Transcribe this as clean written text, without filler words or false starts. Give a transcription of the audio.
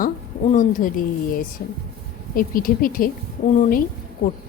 উনুন ধরিয়ে দিয়েছেন। এই পিঠে পিঠে উনুনেই করতে।